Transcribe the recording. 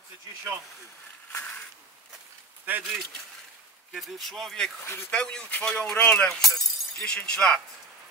Wtedy, kiedy człowiek, który pełnił twoją rolę przez 10 lat,